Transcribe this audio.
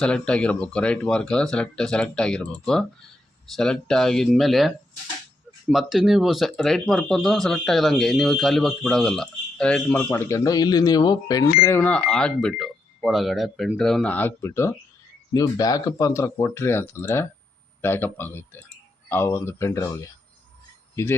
Select ಆಗಿರ್ಬೇಕು. Right mark select ಆಗಿರಬೇಕು. Select ಆಗಿದ್ಮೇಲೆ ಮತ್ತೆ ನೀವು ರೈಟ್ ಮಾರ್ಕ್ ಬಂದು ಸೆಲೆಕ್ಟ್ ಆಗಿದಂಗೆ ನೀವು ಖಾಲಿ ಬಾಕ್ಸ್ ಬಿಡೋದಿಲ್ಲ. ರೈಟ್ ಮಾರ್ಕ್ ಮಾಡ್ಕೊಂಡು ಇಲ್ಲಿ ನೀವು ಪೆನ್ ಡ್ರೈವ್ನ ಹಾಕ್ಬಿಟ್ಟು, ಒಳಗಡೆ ಪೆನ್ ಡ್ರೈವ್ನ ಹಾಕ್ಬಿಟ್ಟು ನೀವು ಬ್ಯಾಕಪ್ ಅಂತ ಕೊಟ್ರಿ ಅಂತಂದರೆ ಬ್ಯಾಕಪ್ ಆಗುತ್ತೆ ಆ ಒಂದು ಪೆನ್ ಡ್ರೈವ್ಗೆ. ಇದೇ.